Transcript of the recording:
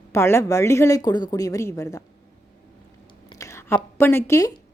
பல வழிகளை கொடுக்கக்கூடியவர் இவர் தான். அப்பனுக்கே.